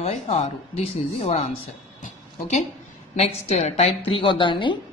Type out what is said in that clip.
86. This is your answer. Okay, next type 3కి వద్దామండి.